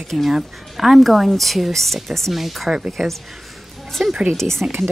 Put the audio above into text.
Picking up. I'm going to stick this in my cart because it's in pretty decent condition.